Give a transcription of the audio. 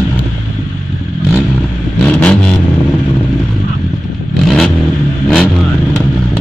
(no speech)